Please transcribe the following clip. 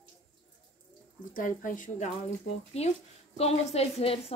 Botar ele pra enxugar ali um pouquinho. Como vocês viram,